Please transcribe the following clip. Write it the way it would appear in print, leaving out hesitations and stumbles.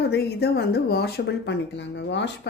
இதை வந்து வாஷபிள் பண்ணிக்கலாங்க. வாஷ்.